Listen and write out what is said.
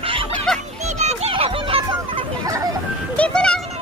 Hindi po namin.